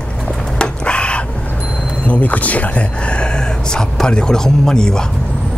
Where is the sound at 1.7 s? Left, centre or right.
Centre.